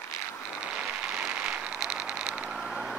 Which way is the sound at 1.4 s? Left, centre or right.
Right.